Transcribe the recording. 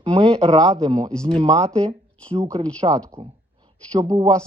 Ми радимо знімати цю крильчатку, щоб у вас